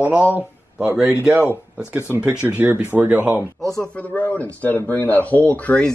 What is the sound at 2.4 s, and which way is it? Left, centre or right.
Speech, centre.